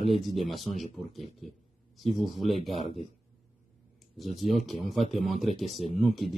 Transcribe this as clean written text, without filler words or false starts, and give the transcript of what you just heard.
Dit des mensonges pour quelqu'un. Si vous voulez garder. Ils ont dit, ok, on va te montrer que c'est nous qui.